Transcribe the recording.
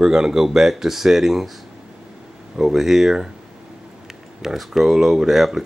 We're going to go back to settings over here. I'm going to scroll over to